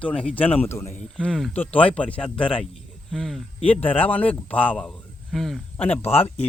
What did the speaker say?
તો નહીં, જન્મતો નહીં, તો તોય પ્રસાદ ધરાઈએ. એ ધરાવવાનો એક ભાવ આવે અને ભાવ.